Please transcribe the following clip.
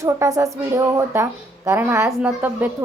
छोटासाच video होता, कारण आज ना तब्येत.